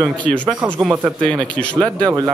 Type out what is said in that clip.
Ki és bekapcs gomba tetején egy kis leddel, hogy.